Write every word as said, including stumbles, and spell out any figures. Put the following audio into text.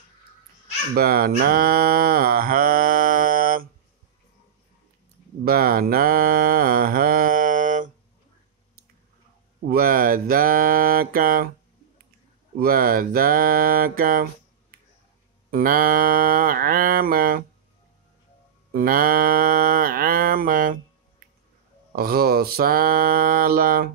Banaha, banaha. Wadhaka, wadhaka. Na'ama, na'ama. Ghasala.